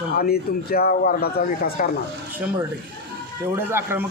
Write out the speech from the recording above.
आणि तुमच्या वार्डाचा विकास करणार? 100% तेवढंच आक्रमक.